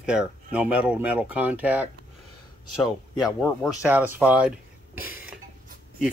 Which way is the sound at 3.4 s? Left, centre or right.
Centre.